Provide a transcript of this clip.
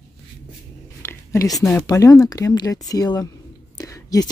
Лесная поляна, крем для тела. Есть.